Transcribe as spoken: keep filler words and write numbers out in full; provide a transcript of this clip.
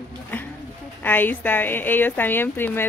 Ahí está, ellos también primer.